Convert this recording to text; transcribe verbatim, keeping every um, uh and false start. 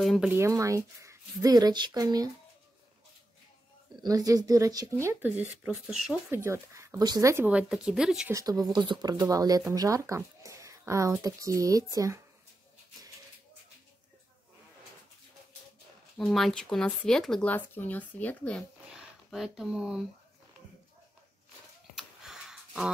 Эмблемой, с дырочками. Но здесь дырочек нету, здесь просто шов идет. Обычно, знаете, бывают такие дырочки, чтобы воздух продувал, летом жарко. А вот такие эти. Он, мальчик у нас светлый, глазки у него светлые, поэтому...